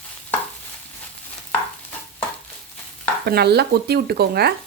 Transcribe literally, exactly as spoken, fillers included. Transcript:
இப்போ நல்லா கொத்தி விட்டுக்கோங்க.